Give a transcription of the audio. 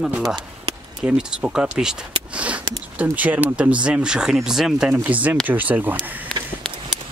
Allah. Ke mish spo kapishta. Tam chermam tam zem shkhni zem tanam ki zem chosh sargon.